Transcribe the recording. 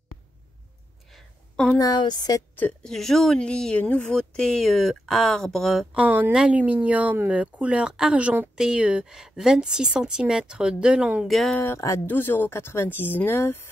On a cette jolie nouveauté arbre en aluminium couleur argentée, 26 cm de longueur à 12,99 €.